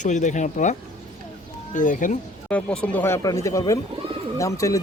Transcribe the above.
এই যে দেখেন আপনারা, এই দেখেন, পছন্দ হয় আপনারা নিতে পারবেন। দাম চাইলে।